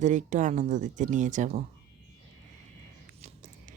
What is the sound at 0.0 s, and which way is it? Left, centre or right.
Speech, right.